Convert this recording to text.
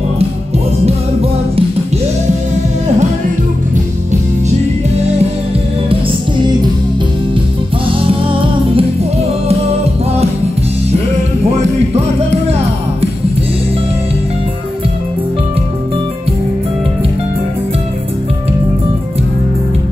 Poți bărbat, e haiduc și e vestit, Andrei Popa, cel voinic, toată lumea!